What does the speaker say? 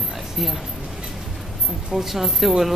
Yeah. Unfortunately, we'll.